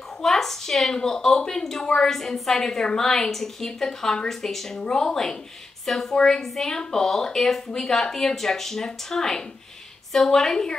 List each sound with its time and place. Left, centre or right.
0.2 s a woman's voice: centre